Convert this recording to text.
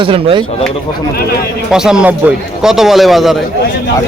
ভাই? 95। কত বলে বাজারে?